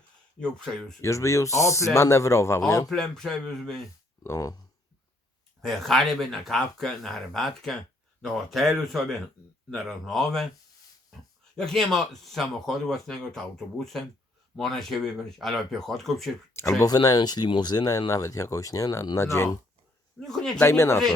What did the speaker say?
Ją przewiózł. Już by ją Oplem, zmanewrował, nie? Oplem przewiózłby. No. Pojechaliby na kawkę, na herbatkę, do hotelu sobie, na rozmowę. Jak nie ma samochodu własnego, to autobusem można się wybrać, albo piechotką się Albo wynająć limuzynę nawet jakąś, nie? Na dzień. Niekoniecznie Dajmy na to.